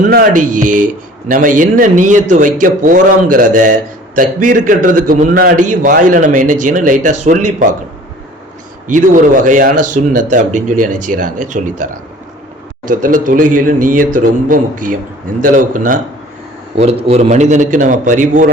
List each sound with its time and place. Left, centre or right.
0.1 s a man's voice: right
8.9 s a man's voice: right
12.9 s a man's voice: right